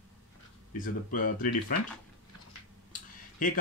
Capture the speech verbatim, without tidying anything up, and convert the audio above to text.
These are the uh, three different. Here